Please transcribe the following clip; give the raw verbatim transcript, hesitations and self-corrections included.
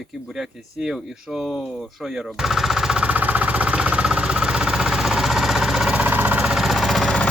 Який буряк я сіяв і що, що я робив.